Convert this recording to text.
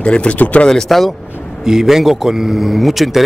De la infraestructura del Estado, y vengo con mucho interés.